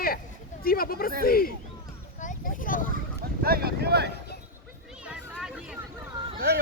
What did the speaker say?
Тима, попроси! Дай, открывай.